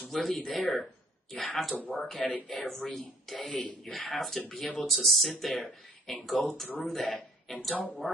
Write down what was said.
Really there. You have to work at it every day. You have to be able to sit there and go through that, and don't worry.